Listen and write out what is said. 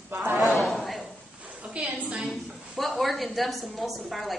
Bile. Bile. Okay, Einstein. What organ dumps emulsifier like